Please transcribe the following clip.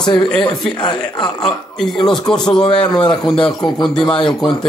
Lo scorso governo era con Di Maio, Conte.